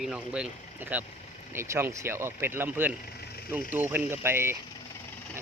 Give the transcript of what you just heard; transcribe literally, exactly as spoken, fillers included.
พี่น้องเบิ้งนะครับ ในช่องเสียออกเป็ดลำเพื่อน ลุงตู่เพิ่นก็ไป